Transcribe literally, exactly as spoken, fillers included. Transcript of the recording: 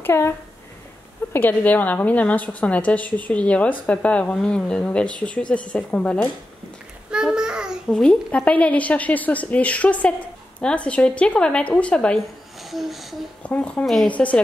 Cœur. Hop, regardez d'ailleurs, on a remis la main sur son attache chuchu Liros. Papa a remis une nouvelle chuchu, ça c'est celle qu'on balade. Maman. Oui, papa il est allé chercher les chaussettes. Hein, c'est sur les pieds qu'on va mettre. Ouh, ça baille. Et ça c'est la